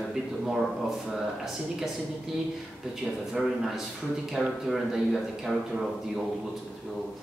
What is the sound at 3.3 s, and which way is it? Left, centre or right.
A man's voice, centre.